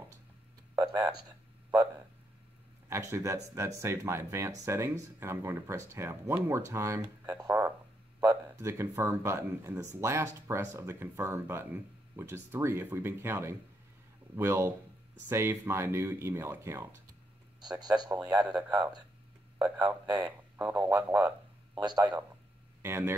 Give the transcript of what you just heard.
Advanced button. Actually, that saved my advanced settings, and I'm going to press tab one more time. Confirm button. To the confirm button, and this last press of the confirm button, which is 3 if we've been counting, will save my new email account. Successfully added account. Account name, Google 11. List item. And there